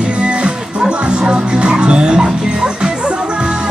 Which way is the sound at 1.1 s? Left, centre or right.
Right.